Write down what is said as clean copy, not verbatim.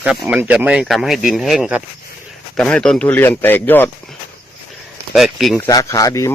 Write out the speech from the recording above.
ครับมันจะไม่ทำให้ดินแห้งครับ ทำให้ต้นทุเรียนแตกยอด แตกกิ่งสาขาดี